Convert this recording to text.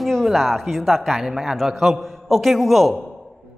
Như là khi chúng ta cài lên máy Android không? Ok Google.